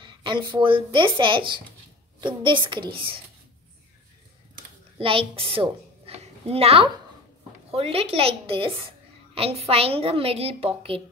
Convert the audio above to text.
And fold this edge to this crease, like so. Now hold it like this and find the middle pocket.